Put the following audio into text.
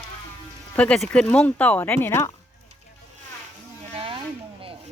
เพิ่นก็สิขึ้นมุ่งต่อได้นี่เนาะ ได้มุงแล้ว